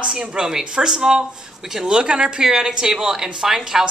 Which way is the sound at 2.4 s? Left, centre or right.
Centre.